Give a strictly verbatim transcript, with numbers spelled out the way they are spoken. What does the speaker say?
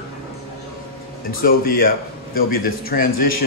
And so the, uh, there'll be this transition.